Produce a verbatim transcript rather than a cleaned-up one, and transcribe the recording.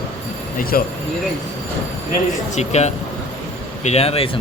നെയ്ച്ചോർ, chicken biryani rice.